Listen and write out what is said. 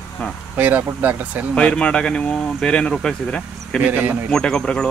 ಪೈರು ಹಾಕ್ಬಿಟ್ಟು doctor soil. ಪೈರ್ ಮಾಡಾಗ ನೀವು ಬೇರೆ ಏನಾದ್ರು ಉಪಯೋಗಿಸಿದ್ರೆ ಕೆಮಿಕಲ್, ಮೂಟೆ ಗೊಬ್ಬರಗಳು?